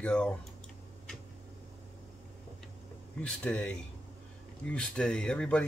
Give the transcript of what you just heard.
Go. You stay. You stay. Everybody.